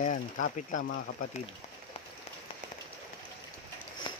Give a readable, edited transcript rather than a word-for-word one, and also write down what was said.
Ayan, kapit lang mga kapatid.